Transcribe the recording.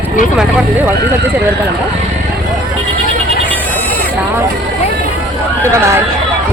మీకు మంట పడుతుంది. ఒక పీస్ వచ్చేసి 20 రూపాయలు అంట. బాయ్.